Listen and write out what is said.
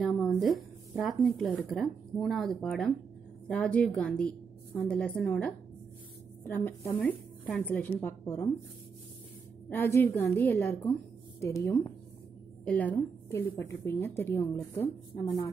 நாம் வந்து பிராத்மிக்கில் இருக்கிற மூணாவது பாடம் ராஜீவ் காந்தி அந்த லெசனோட தமிழ் டிரான்ஸ்லேஷன் பார்க்க போகிறோம். ராஜீவ் காந்தி எல்லாருக்கும் தெரியும், எல்லாரும் கேள்விப்பட்டிருப்பீங்க, தெரியும் உங்களுக்கு. நம்ம